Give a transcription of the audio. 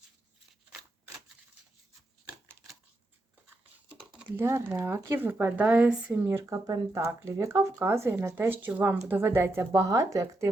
Для раків випадає семірка пентаклів, яка вказує на те, що вам доведеться багато і активно.